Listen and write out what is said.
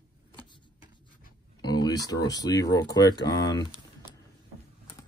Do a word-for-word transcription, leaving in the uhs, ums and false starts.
We'll at least throw a sleeve real quick on.